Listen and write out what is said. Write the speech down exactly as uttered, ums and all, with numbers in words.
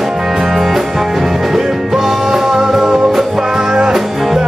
We're part of the fire.